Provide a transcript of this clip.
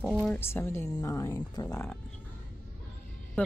$4.79 for that.